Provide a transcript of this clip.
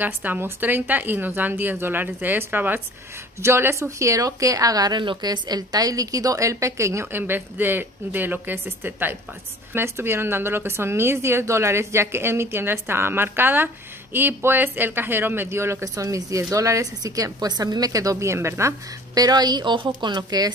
Gastamos 30 y nos dan 10 dólares de extra bucks. Yo les sugiero que agarren lo que es el Tide líquido, el pequeño, en vez de lo que es este Tide Pods. Me estuvieron dando lo que son mis 10 dólares, ya que en mi tienda estaba marcada. Y pues el cajero me dio lo que son mis 10 dólares, así que pues a mí me quedó bien, ¿verdad? Pero ahí ojo con lo que es.